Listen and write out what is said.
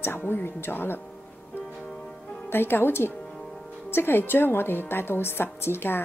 走遠咗啦。第九節即係將我哋帶到十字架。